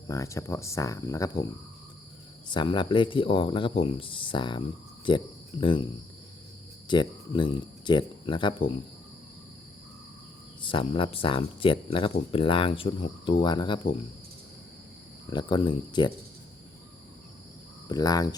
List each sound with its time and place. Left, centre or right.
0.1 s speech: centre
2.5 s speech: centre
5.0 s cricket: centre
6.8 s speech: centre
10.6 s speech: centre
15.3 s speech: centre
17.8 s speech: centre